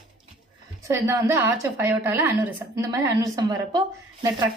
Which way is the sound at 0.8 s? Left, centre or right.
Centre.